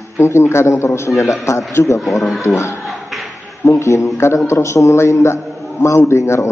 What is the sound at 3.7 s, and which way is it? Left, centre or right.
A man's voice, left.